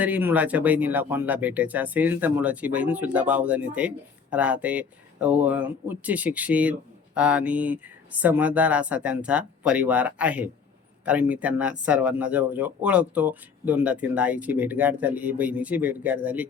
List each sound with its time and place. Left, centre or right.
0.0 s speech: centre